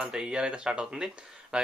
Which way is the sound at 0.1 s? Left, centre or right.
Centre.